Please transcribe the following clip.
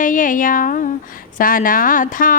సనాథ.